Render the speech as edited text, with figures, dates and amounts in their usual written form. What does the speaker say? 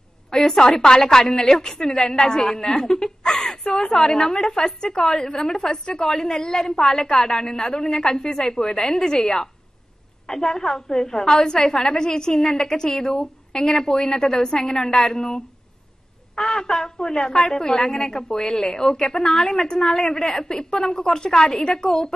അയ്യോ സോറി, പാലക്കാട് നിന്നല്ലേ. ഓക്കെ സുനിത, എന്താ ചെയ്യുന്നത്? സോ സോറി, നമ്മുടെ ഫസ്റ്റ് കോളിൽ നിന്ന് എല്ലാരും പാലക്കാടാണ് ഇന്ന്. അതുകൊണ്ട് ഞാൻ കൺഫ്യൂസ് ആയി പോയതാ. എന്ത് ചെയ്യാ? ഞാൻ ഹൗസ് വൈഫാണ്. ഹൗസ് വൈഫാണ്. അപ്പൊ ചേച്ചി ഇന്ന് എന്തൊക്കെ ചെയ്തു? എങ്ങനെ പോയി ഇന്നത്തെ ദിവസം? എങ്ങനെ ഉണ്ടായിരുന്നു? ആ, കുഴപ്പമില്ല. കുഴപ്പമില്ല, അങ്ങനെയൊക്കെ പോയല്ലേ. ഓക്കെ, അപ്പൊ നാളെ മറ്റന്നാളെ എവിടെ? ഇപ്പൊ നമുക്ക് കുറച്ച് കാര്യം ഇതൊക്കെ ഓപ്പൺ.